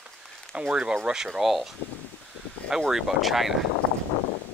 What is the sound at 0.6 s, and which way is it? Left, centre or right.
Speech, centre.